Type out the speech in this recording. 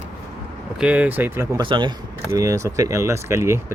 Okey, saya telah pun pasang dia punya soket yang last sekali.